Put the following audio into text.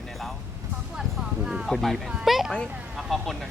ในเล้า พอดีเป๊ะ เอาคอคนหน่อย